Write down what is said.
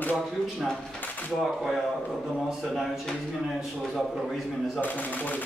Dva ključna, dva koja donose najveće izmjene su zapravo izmjene Zakona o porezu.